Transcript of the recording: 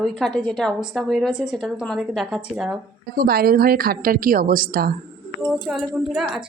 ওই খাটে যেটা অবস্থা হয়ে রয়েছে সেটা তো তোমাদেরকে দেখাচ্ছি, দাঁড়াও। দেখো বাইরের ঘরের খাটটার কি অবস্থা। তো চলো বন্ধুরা, আজ।